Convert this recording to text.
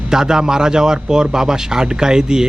দাদা মারা যাওয়ার পর বাবা শার্ট গায়ে দিয়ে।